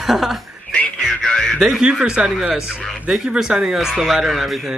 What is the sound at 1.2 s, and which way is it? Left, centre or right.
Radio, centre.